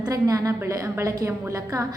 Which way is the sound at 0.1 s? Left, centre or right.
Right.